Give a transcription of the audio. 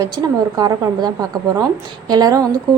வச்சு நம்ம ஒரு காரக்குழம்பு தான் பார்க்க போகிறோம். எல்லோரும் வந்து.